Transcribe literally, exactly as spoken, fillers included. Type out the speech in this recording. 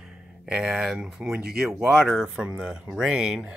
And when you get water from the rain,